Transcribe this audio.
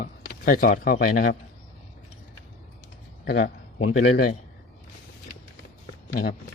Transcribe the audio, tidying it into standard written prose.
ค่อยสอดเข้าไปนะครับ แล้วก็หมุนไปเรื่อยๆนะครับ